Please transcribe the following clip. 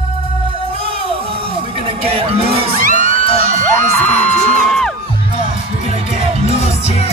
We're gonna get loose. We're gonna get loose. Yeah.